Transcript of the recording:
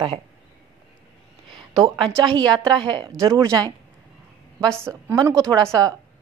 है। तो अनचाही यात्रा है, ज़रूर जाएं, बस मन को थोड़ा सा।